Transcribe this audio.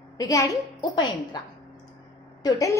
Regarding Upayantra, total.